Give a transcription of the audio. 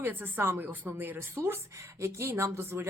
Це самий основний ресурс, який нам дозволяє.